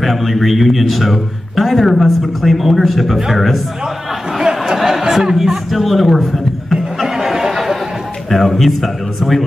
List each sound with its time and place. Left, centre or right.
0.0 s a man's voice: centre
4.3 s a sound: centre
5.3 s chuckle: centre
8.3 s a man's voice: centre